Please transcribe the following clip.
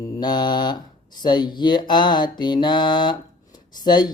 না, সাইয়্যাতিনা।